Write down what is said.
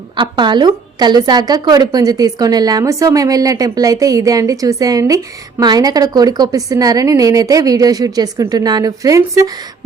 అప్పాలు, కళ్ళుసాక, కోడిపుంజు తీసుకొని వెళ్ళాము. సో మేము వెళ్ళిన టెంపుల్ అయితే ఇదే అండి, చూసేయండి. మా ఆయన అక్కడ కోడి కోపిస్తున్నారని నేనైతే వీడియో షూట్ చేసుకుంటున్నాను ఫ్రెండ్స్.